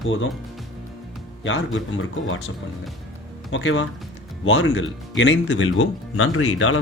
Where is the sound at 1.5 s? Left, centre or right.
Left.